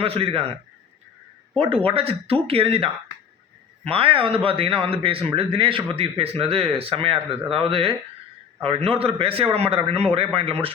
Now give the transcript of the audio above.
மாதிரி சொல்லியிருக்காங்க. போட்டு உடச்சி தூக்கி எறிஞ்சிட்டான். மாயா வந்து பார்த்தீங்கன்னா வந்து பேசும்பொழுது தினேஷை பற்றி பேசுனது செம்மையாக இருந்தது. அதாவது அவர் இன்னொருத்தர் பேசவே விட மாட்டார் அப்படின்னு ஒரே பாயிண்டில் முடிச்சுட்டு.